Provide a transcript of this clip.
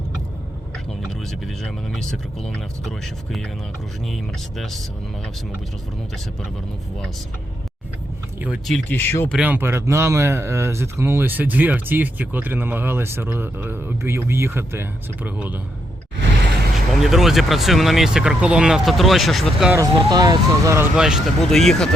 Шановні друзі, під'їжджаємо на місце карколомної автотрощі в Києві на Окружній. Мерседес намагався, мабуть, розвернутися, перевернув ВАЗ. І от тільки що прямо перед нами зіткнулися дві автівки, котрі намагалися об'їхати цю пригоду. Шановні друзі, працюємо на місці карколомної автотрощі, швидка розвертається. Зараз, бачите, буду їхати.